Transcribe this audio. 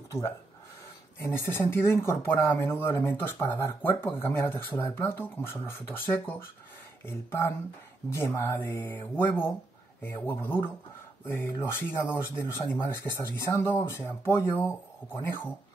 En este sentido, incorpora a menudo elementos para dar cuerpo que cambian la textura del plato, como son los frutos secos, el pan, yema de huevo, huevo duro, los hígados de los animales que estás guisando, sean pollo o conejo.